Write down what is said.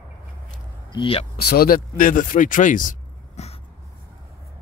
Yep, so they're the three trees.